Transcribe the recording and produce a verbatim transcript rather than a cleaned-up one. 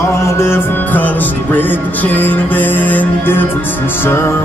All different colors to break the chain of indifference and serve.